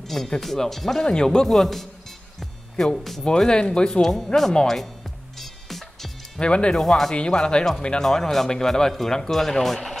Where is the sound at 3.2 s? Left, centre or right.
Centre.